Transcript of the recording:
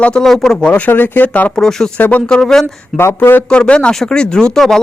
আল্লাহ তাআলার উপর ভরসা রেখে তারপর ওষুধ সেবন করবেন বা প্রয়োগ করবেন। আশা করি দ্রুত ভালো।